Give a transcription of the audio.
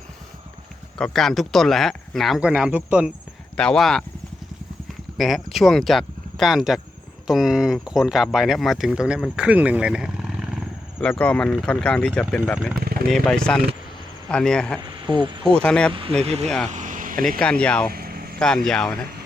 ก็ก้านทุกต้นแหละฮะหนามก็หนามทุกต้น แต่ว่า เนี่ยฮะช่วงจากก้านจากตรงโคนกาบใบเนี่ยมาถึงตรงนี้มันครึ่งหนึ่งเลยนะฮะ แล้วก็มันค่อนข้างที่จะเป็นแบบนี้ อันนี้ใบสั้น อันนี้ฮะผู้ทั้งนี้ครับในคลิปนี้อ่ะอันนี้ก้านยาวก้านยาวนะฮะ